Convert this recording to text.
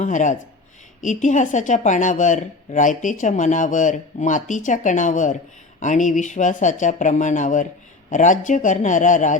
महाराज. इतिहासाच्या पानावर, रयतेच्या मनावर, मातीच्या कणावर आणि विश्वासाच्या प्रमाणावर राज्य करणारा.